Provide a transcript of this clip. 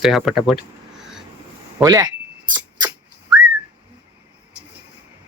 हा पटापट. ओल्या.